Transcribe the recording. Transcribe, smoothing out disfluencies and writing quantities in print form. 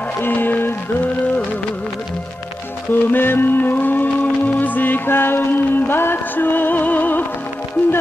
Il dolore, come musica un bacio.